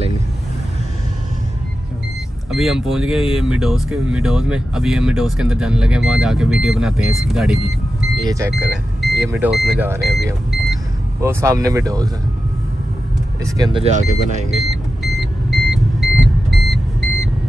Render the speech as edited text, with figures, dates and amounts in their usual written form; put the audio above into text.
लेंगे। अभी हम पहुंच गए ये मिडोज में। अभी हम मिडोज के अंदर जाने लगे हैं, वहाँ जाके वीडियो बनाते हैं इसकी गाड़ी की। ये चेक करें, ये मिडोज में जा रहे हैं अभी हम, वो सामने मिडोज है, इसके अंदर जाके बनाएंगे।